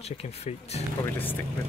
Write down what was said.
Chicken feet, probably just stick with